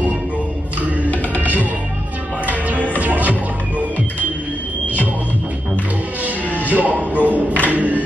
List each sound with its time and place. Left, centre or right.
1.4 s music: right
6.2 s music: right